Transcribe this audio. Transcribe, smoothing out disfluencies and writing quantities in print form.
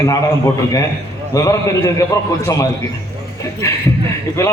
நாடகம் போட்டிருக்கேன். விவரம் தெரிஞ்சதுக்கப்புறம் கூச்சமாக இருக்குது. இப்பெல்லாம்.